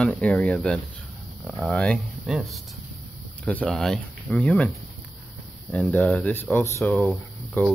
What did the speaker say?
One area that I missed because I am human. And this also goes.